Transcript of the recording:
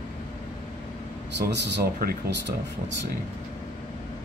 So this is all pretty cool stuff. Let's see.